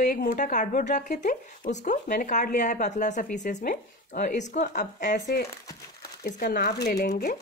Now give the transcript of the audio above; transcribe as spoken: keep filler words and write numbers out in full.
तो एक मोटा कार्डबोर्ड रखे थे, उसको मैंने काट लिया है पतला सा पीसेस में, और इसको अब ऐसे इसका नाप ले लेंगे।